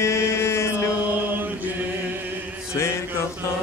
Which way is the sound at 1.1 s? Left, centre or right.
Right.